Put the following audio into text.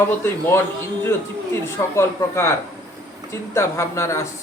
স্বভাবতই মন ইন্দ্রিয় তৃপ্তির সকল প্রকার চিন্তা ভাবনার।